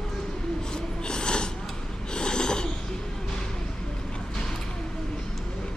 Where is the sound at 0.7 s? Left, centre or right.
Left.